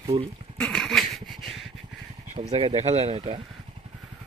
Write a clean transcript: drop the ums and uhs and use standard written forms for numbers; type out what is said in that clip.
ফুল সব জায়গায় দেখা যায় না এটা।